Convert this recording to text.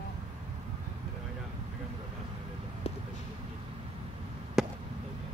And then I got the last minute.